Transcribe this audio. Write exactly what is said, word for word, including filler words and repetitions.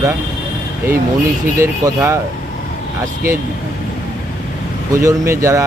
এই মনীষীদের কথা আজকের প্রজন্মে যারা।